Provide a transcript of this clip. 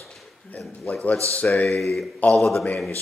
And like, let's say all of the manuscripts.